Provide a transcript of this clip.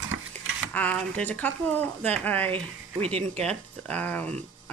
There's a couple that we didn't get.